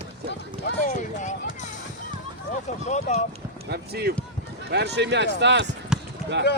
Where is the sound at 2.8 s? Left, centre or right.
Left.